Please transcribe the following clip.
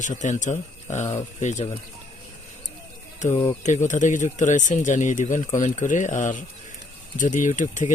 সাথে অ্যান্সার পেয়ে যাবেন। তো কে কোথা থেকে যুক্ত রয়েছেন জানিয়ে দিবেন কমেন্ট করে। আর যদি ইউটিউব থেকে